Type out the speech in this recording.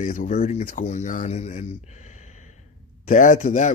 With everything that's going on, and to add to that,